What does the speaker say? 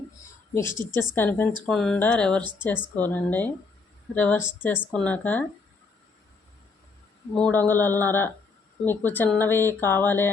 మీకు స్టిచ్చెస్ కనిపించకుండా రివర్స్ చేసుకోవాలండి. రివర్స్ చేసుకున్నాక 3 అంగుళాలన్నర మీకు చిన్నవి కావాలి.